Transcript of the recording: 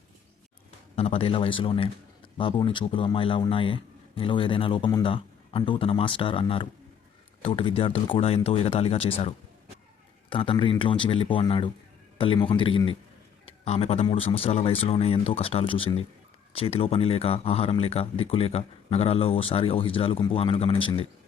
తన 10 ఏళ్ల వయసులోనే 'బాబూ, నీ చూపులు అమ్మాయిలా ఉన్నాయే, నీలో ఏదైనా లోపముందా? ' అంటూ తన మాస్టారు అన్నారు. తోటి విద్యార్థులు కూడా ఎంతో ఎగతాళిగా చేశారు. తన తండ్రి ఇంట్లోంచి వెళ్ళిపో అన్నాడు. తల్లి ముఖం తిరిగింది. ఆమె 13 సంవత్సరాల వయసులోనే ఎంతో కష్టాలు చూసింది. చేతిలో పనిలేక, ఆహారం లేక, దిక్కులేక నగరాల్లో ఓసారి ఓ హిజ్రాలు గుంపు ఆమెను గమనించింది.